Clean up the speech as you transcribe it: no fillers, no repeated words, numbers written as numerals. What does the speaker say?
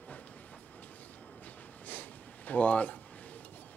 Voilà.